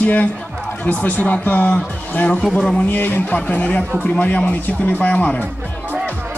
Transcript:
Desfășurată de Aeroclubul României în parteneriat cu Primăria Municipiului Baia Mare.